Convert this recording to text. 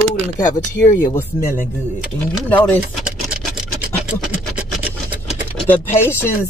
Food in the cafeteria was smelling good. And you notice the patients